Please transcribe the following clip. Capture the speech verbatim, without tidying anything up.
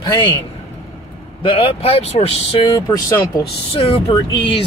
Pain. The up pipes were super simple, super easy.